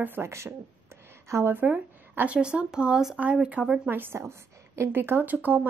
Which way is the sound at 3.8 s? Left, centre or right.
Right.